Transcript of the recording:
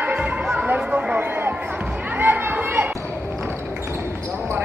Let's go, Boston.